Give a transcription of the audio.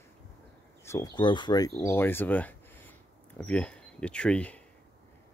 Sort of growth rate wise of your tree.